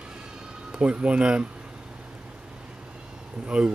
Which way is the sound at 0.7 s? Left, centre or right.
Right.